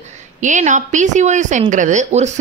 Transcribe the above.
ஏன்னா PCOS என்கிறது ஒரு